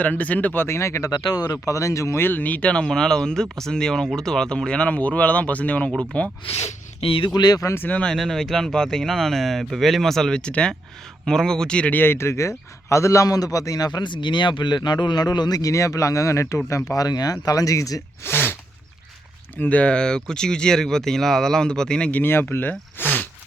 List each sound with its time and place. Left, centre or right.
0.0 s speech: left
1.1 s speech: left
2.2 s speech: left
7.3 s speech: left
7.8 s speech: left
8.1 s speech: centre; by 12.1 s left
12.1 s a man's voice: left
17.4 s a man's voice: left
18.2 s a sound: left
19.5 s speech: left
22.2 s speech: left
23.0 s a sound: left